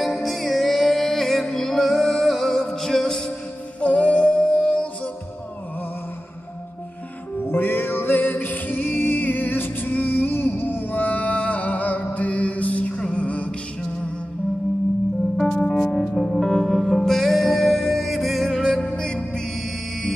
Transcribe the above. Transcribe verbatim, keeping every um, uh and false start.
In the end, love just falls apart. Well, then here's to our destruction. Baby, let me be.